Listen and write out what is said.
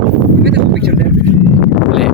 Pwede ko picture there. Dili.